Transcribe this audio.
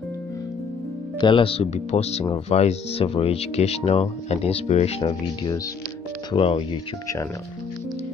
Gallus will be posting revised several educational and inspirational videos through our YouTube channel.